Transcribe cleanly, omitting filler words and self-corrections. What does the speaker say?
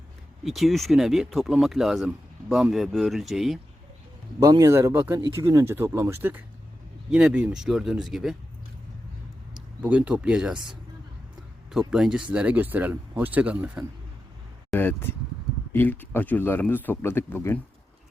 2-3 güne bir toplamak lazım bamya ve böğürülceyi. Bamyaları bakın 2 gün önce toplamıştık. Yine büyümüş gördüğünüz gibi. Bugün toplayacağız. Toplayınca sizlere gösterelim. Hoşçakalın efendim. Evet, ilk acurlarımızı topladık bugün.